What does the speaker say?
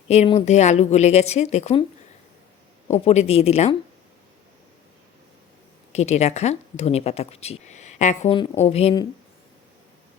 এর মধ্যে আলু গলে গেছে, দেখুন। ওপরে দিয়ে দিলাম কেটে রাখা ধনে পাতা কুচি। এখন ওভেন।